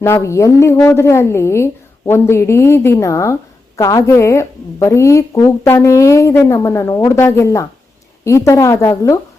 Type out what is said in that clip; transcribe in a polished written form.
ನಾವು ಎಲ್ಲಿ ಹೋದರೆ ಅಲ್ಲಿ ಒಂದು ಇಡೀ ದಿನ ಕಾಗೆ ಬರೀ ಕೂಗ್ತಾನೇ ಇದೆ ನಮ್ಮನ್ನು ನೋಡಿದಾಗೆಲ್ಲ. ಈ ಥರ ಆದಾಗಲೂ.